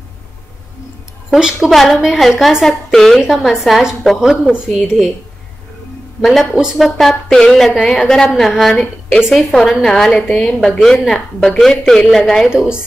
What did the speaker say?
खुश्क बालों में हल्का सा तेल का मसाज बहुत मुफीद है। मतलब उस वक्त आप तेल लगाएं, अगर आप नहाने ऐसे ही फौरन नहा लेते हैं बगैर तेल लगाए तो।